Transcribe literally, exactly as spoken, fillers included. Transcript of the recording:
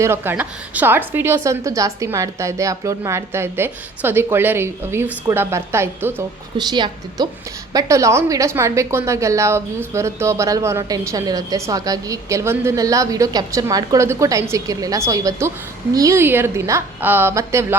ಇರೋ ಕಾರಣ shorts videos ಅಂತೂ ಜಾಸ್ತಿ ಮಾಡ್ತಾಯಿದ್ದೆ, ಅಪ್ಲೋಡ್ ಮಾಡ್ತಾಯಿದ್ದೆ. ಸೊ ಅದಕ್ಕೆ ಒಳ್ಳೆ ವ್ಯೂಸ್ ಕೂಡ ಬರ್ತಾಯಿತ್ತು. ಸೊ ಖುಷಿ ಆಗ್ತಿತ್ತು. But long videos ಮಾಡಬೇಕು ಅಂದಾಗೆಲ್ಲ ವ್ಯೂಸ್ ಬರುತ್ತೋ ಬರಲ್ವೋ ಅನ್ನೋ ಟೆನ್ಷನ್ ಇರುತ್ತೆ. ಸೊ ಹಾಗಾಗಿ ಕೆಲವೊಂದನ್ನೆಲ್ಲ ವೀಡಿಯೋ ಕ್ಯಾಪ್ಚರ್ ಮಾಡ್ಕೊಳ್ಳೋದಕ್ಕೂ ಟೈಮ್ ಸಿಕ್ಕಿರಲಿಲ್ಲ. ಸೊ ಇವತ್ತು ನ್ಯೂ ಇಯರ್ ದಿನ ಮತ್ತೆ ವ್ಲಾಗ್.